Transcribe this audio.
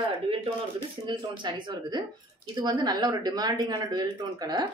Twelve டோனும் இருக்குது, single tone சாரீஸும் இருக்குது. இது வந்து நல்ல ஒரு டிமாண்டிங்கான dual tone colour.